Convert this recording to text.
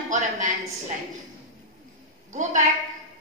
Or a man's life. Go back.